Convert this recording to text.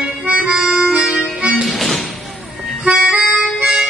(no speech)